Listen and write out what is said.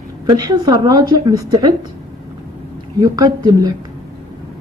فالحين صار راجع مستعد يقدم لك.